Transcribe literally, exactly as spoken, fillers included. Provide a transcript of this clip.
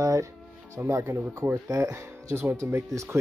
So I'm not gonna record that. I just wanted to make this quick.